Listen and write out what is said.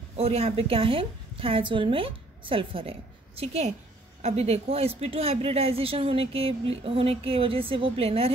और यहाँ पे क्या है, थायाजोल में सल्फर है, ठीक है। अभी देखो sp2 hybridization होने के वजह से वो प्लेनर।